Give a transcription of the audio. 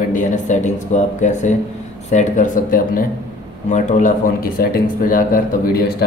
DNS settings को आप कैसे सेट कर सकते हैं अपने मोटोरोला फ़ोन की सेटिंग्स पे जाकर। तो वीडियो स्टार्ट।